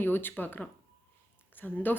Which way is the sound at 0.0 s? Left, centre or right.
Left.